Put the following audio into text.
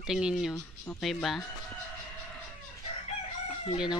Tingin nyo, okay ba? Ang ginawa.